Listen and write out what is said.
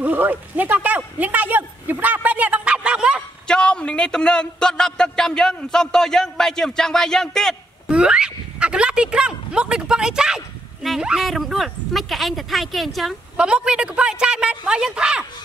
អើយនាងកកែវនាងដៃយើងយំផ្ដាពេទ្យនាងដងដៃម្ដងមើល ចំនាងនេះទំនើងទាត់10ទឹកចាំយើងមិនសុំទោសយើងបែរជាមិនចាំងវាយយើងទៀត អាកន្លះទីក្រុងមុខដូចកំប៉ុងអីចាយ ណែណែរំដួលមិនក៏ឯងទៅថៃគេអញ្ចឹង បើមុខវាដូចកំប៉ុងអីចាយមែនមកយើងថា។